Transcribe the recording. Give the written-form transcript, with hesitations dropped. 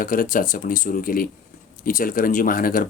करत चाचपणी सुरू केली. इचलकरंजी महानगर.